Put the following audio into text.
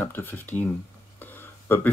Chapter 15. But